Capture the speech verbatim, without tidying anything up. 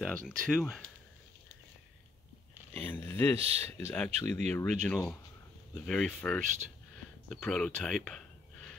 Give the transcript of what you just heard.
thousand two. And this is actually the original, the very first, the prototype.